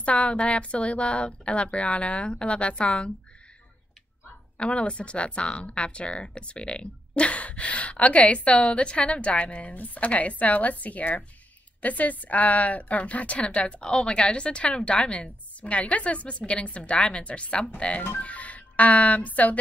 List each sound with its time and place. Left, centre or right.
0.0 s speech: left
4.6 s speech: left